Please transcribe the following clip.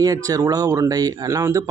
Miniature உலக உருண்டை எல்லாம் வந்து.